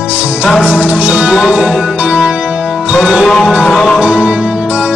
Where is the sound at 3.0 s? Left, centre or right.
Centre.